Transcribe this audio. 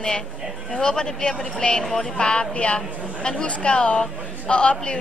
Jeg håber, det bliver på det plan, hvor det bare bliver, man husker at opleve.